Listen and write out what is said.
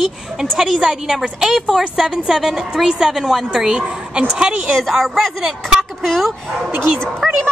And Teddy's ID number is A4773713. And Teddy is our resident cockapoo. I think he's pretty